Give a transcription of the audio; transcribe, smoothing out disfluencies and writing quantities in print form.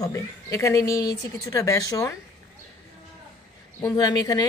হবে। এখানে নিয়ে নিয়েছি কিছুটা বেসন। বন্ধুরা, আমি এখানে